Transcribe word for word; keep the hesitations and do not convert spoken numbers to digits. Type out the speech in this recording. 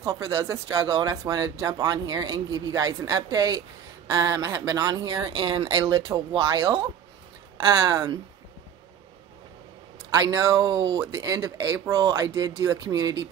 Called For Those That Struggle, and I just want to jump on here and give you guys an update. Um, I haven't been on here in a little while. Um, I know the end of April, I did do a community